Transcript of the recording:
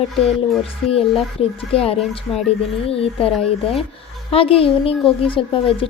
ಬಟ್ಟೆಯಲ್ಲಿ ಒರೆಸಿ ಎಲ್ಲ ಫ್ರಿಜ್ಗೆ ಅರೇಂಜ್ ಮಾಡಿದ್ದೀನಿ. ಈ ಥರ ಇದೆ. ಹಾಗೆ ಈವ್ನಿಂಗ್ ಹೋಗಿ ಸ್ವಲ್ಪ.